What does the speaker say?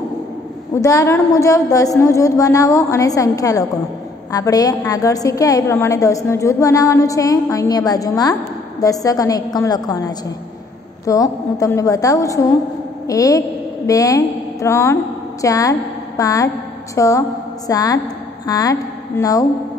ઉદાહરણ મુજબ 10નું જૂથ બનાવો અને સંખ્યા લખો. આપણે આગળ શીખ્યા એ પ્રમાણે 10નું જૂથ બનાવવાનું છે. અહીંયા બાજુમાં દશક અને એકમ લખવાના છે. તો હું તમને બતાવું છું. 1, 2, 3, 4, 5, 6, 7, 8, 9.